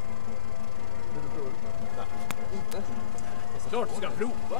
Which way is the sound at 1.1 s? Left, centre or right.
Centre.